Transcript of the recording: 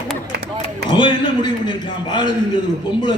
அவன் என்ன முடிவு பண்ணியிருக்கான், பாரதிங்கிறது ஒரு பொம்பளை.